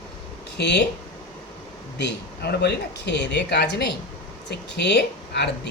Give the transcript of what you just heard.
খেয়ে দে, আমরা বলি না খেয়ে দে কাজ নেই, সে খেয়ে আর দে।